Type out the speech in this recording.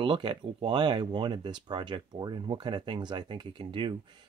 Look at why I wanted this project board and what kind of things I think it can do.